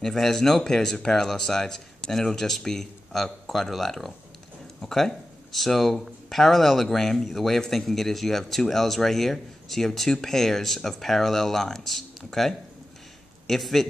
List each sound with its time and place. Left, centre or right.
0.0 s speech: centre